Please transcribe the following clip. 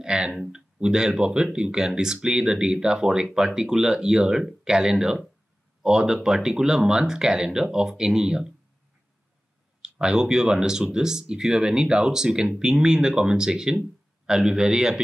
And with the help of it, you can display the data for a particular year calendar or the particular month calendar of any year. I hope you have understood this. If you have any doubts, you can ping me in the comment section. I'll be very happy.